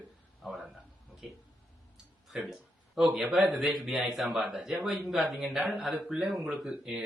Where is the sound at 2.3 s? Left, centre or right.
Centre.